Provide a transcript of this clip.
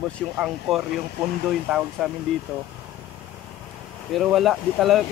Boss, yung angkor, yung pundo yung tawag sa amin dito. Pero wala, di talaga.